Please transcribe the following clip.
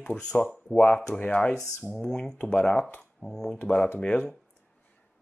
Por só R$ 4, muito barato, muito barato mesmo.